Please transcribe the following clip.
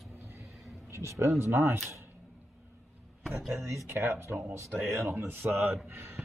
She spins nice. These caps don't want to stay in on this side.